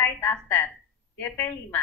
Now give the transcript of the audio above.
Right After, DP5.